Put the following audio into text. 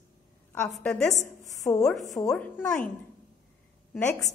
After this 4, 4, 9. Next.